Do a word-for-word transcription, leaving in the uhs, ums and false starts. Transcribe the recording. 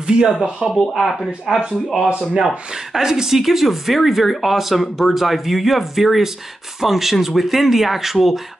via the Hubble app, and it's absolutely awesome. Now, as you can see, it gives you a very, very awesome bird's eye view. You have various functions within the actual